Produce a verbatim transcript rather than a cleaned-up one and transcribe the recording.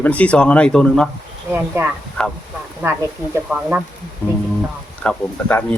มันสี่สองเนาะอีกตัวหนึ่งเนาะ แม่นจ้ะ ครับ บ้านเลขที่เจ้าของนำสี่สิบสอง ครับผมก็ตามนี้